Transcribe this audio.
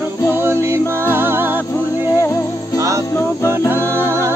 बोलीमा आफूले आफ्नो बना।